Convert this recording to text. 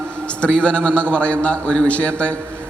സ്ത്രീധനം എന്നൊക്കെ പറയുന്ന ഒരു വിഷയത്തെ.